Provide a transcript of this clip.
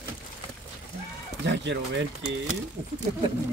Ya quiero ver qué es.